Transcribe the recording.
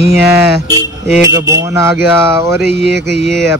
है, एक बोन आ गया और ये एक ये है।